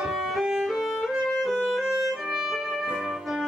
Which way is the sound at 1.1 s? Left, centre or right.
Centre.